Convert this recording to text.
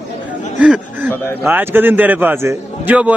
आज का दिन तेरे पास है, जो बोल।